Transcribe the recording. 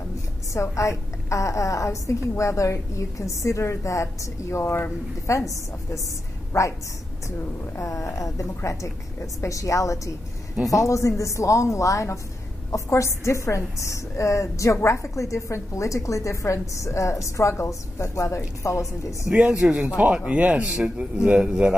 So I was thinking whether you consider that your defense of this right to democratic spatiality follows in this long line of course, different, geographically different, politically different struggles, but whether it follows in this. The answer is in part yes, that